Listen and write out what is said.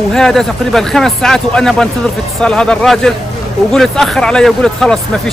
وهذا تقريبا 5 ساعات وأنا بنتظر في اتصال هذا الراجل، وقلت تأخر علي وقلت خلص ما فيش.